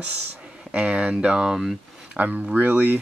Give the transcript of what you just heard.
and I'm really,